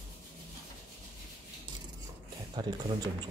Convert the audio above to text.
데칼이 그런 점이 좀.